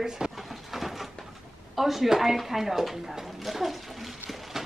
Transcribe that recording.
Oh shoot, I kind of opened that one, but that's fine.